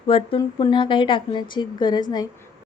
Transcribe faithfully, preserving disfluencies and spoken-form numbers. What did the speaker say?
वरतून पुन्हा काही टाकण्याची गरज नाही.